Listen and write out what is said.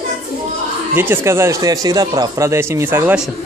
Дети сказали, что я всегда прав. Правда, я с ним не согласен.